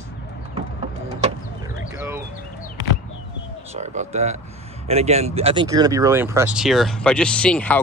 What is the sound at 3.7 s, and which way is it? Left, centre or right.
Speech, centre.